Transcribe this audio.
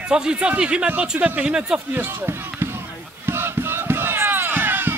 Cofnij, cofnij, Himet, pod siódemkę, Himet, cofnij jeszcze.